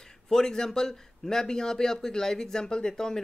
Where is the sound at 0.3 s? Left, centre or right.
Centre.